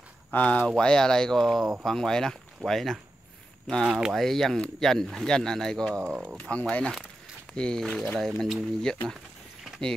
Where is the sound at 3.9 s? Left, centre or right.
Centre.